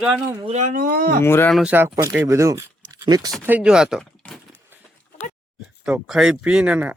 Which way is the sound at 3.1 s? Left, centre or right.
Right.